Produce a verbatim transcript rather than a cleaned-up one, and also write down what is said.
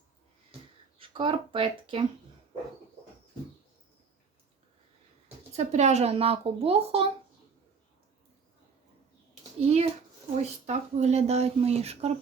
Шкарпетки. Це пряжа на Кобохо. І ось так виглядають мої шкарпетки.